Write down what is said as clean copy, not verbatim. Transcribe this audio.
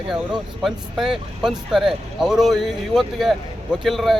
ಅವರು ಸ್ಪಂದಿಸ್ತಾರೆ. ಅವರು ಇವತ್ತಿಗೆ ವಕೀಲರ.